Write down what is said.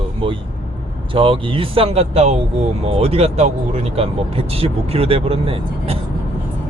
뭐 저기 일산 갔다 오고 뭐 어디 갔다 오고 그러니까 뭐 175km 돼버렸네.